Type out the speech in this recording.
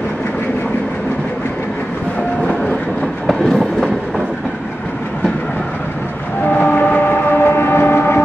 (no speech)